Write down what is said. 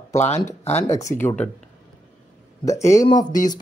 planned and executed. The aim of these